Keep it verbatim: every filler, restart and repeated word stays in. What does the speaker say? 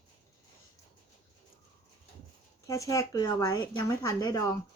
แค่แช่เกลือไว้ยังไม่ทันได้ดอง